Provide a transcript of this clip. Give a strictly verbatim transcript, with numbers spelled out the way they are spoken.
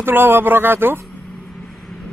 Warahmatullahi wabarakatuh.